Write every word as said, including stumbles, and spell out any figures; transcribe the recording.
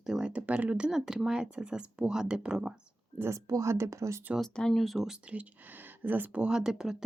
І тепер людина тримається за спогади про вас, за спогади про ось цю останню зустріч, за спогади про те,